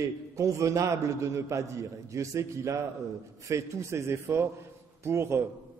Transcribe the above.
Convenable de ne pas dire. Et Dieu sait qu'il a fait tous ses efforts pour